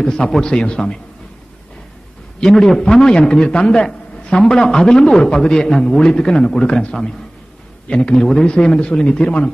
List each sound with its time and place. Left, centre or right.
0.0 s a man's voice: centre
2.4 s a man's voice: centre; by 6.9 s left
6.9 s a man's voice: centre